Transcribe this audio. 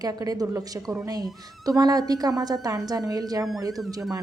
आरोग्याकडे दुर्लक्ष करू नये. तुम्हाला अतिकामाचा ताण जाणवेल, ज्यामुळे तुमचे.